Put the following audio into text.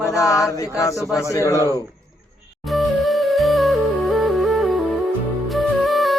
ಹಾರ್ದಿಕ ಶುಭಾಶಯಗಳು.